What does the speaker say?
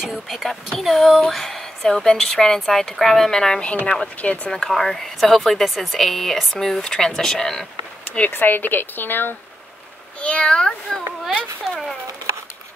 To pick up Kino. So Ben just ran inside to grab him and I'm hanging out with the kids in the car. So hopefully this is a smooth transition. Are you excited to get Kino? Yeah, I'll go with him.